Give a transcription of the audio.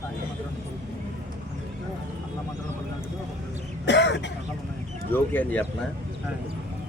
మంత్రాన్ని పలుకుతుంది అన్నట్టుగా అల్లా మంత్రాలు పలికినట్టుగా ఒక కథలు ఉన్నాయి. జోక్ అని చెప్పనా?